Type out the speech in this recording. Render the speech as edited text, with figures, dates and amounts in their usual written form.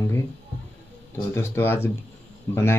होंगे। तो दोस्तों आज बनाए।